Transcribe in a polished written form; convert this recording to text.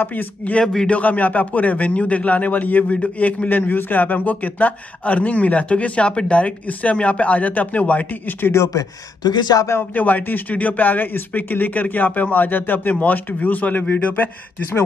पे ये वीडियो का हम यहाँ पे आपको रेवेन्यू दिखलाने वाली, ये video 1 million views का यहाँ पे हमको कितना अर्निंग मिला है। तो गाइस यहाँ पे डायरेक्ट इससे हम यहाँ पे आ जाते हैं अपने YT studio पे। तो गाइस यहाँ पे हम अपने YT studio पे आ गए, इस पे क्लिक करके यहाँ पे हम आ जाते हैं अपने मोस्ट व्यूज वाले वीडियो पे, जिसमें।